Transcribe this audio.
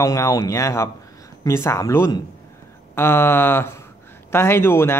เงาๆอย่างเงี้ยครับ มี 3 รุ่น ถ้าให้ดูนะ